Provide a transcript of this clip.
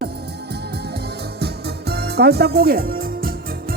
깔딱고개.